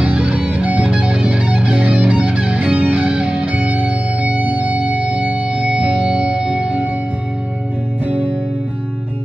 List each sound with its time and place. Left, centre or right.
0.0 s music: right
0.9 s music: right